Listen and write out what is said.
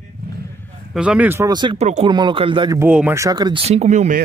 Meus amigos, para você que procura uma localidade boa, uma chácara de 5 mil metros.